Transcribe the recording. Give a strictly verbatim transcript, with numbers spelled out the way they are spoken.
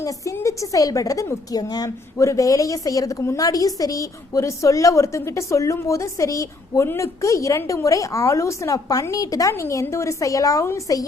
சிந்திச்சு செயல்படுறது முக்கியங்க. ஒரு வேலையை செய்யறதுக்கு முன்னாடியும் சரி, ஒரு சொல்ல ஒருத்தங்கிட்ட சொல்லும் போதும் சரி, ஒண்ணுக்கு இரண்டு முறை ஆலோசனை பண்ணிட்டு தான் நீங்க எந்த ஒரு செயலாவும் செய்ய.